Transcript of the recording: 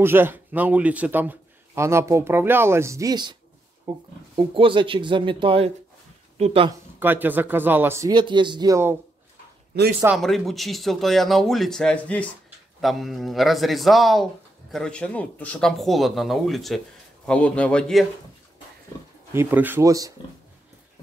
Уже на улице там она поуправляла, здесь у козочек заметает. Тут Катя заказала свет, я сделал. Ну и сам рыбу чистил, то я на улице, а здесь там разрезал. Короче, ну, то что там холодно на улице, в холодной воде. И пришлось.